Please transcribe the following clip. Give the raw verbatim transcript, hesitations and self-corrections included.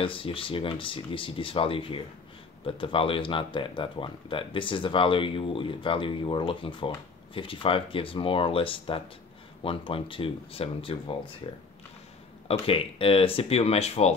You see, you're going to see you see this value here, but the value is not that that one. That this is the value you value you were looking for. fifty-five gives more or less that one point two seven two volts here. Okay, uh, C P U mesh volt.